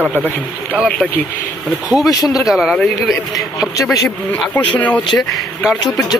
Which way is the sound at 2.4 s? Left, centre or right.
Centre.